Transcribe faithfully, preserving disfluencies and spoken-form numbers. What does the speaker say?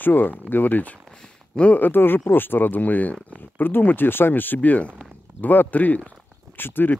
Все говорить. Ну, это же просто, родные мои. Придумайте сами себе два, три, четыре.